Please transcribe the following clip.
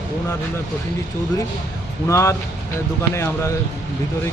ওনার হলেন প্রসেনজিৎ চৌধুরী, ওনার দোকানে আমরা ভিতরে।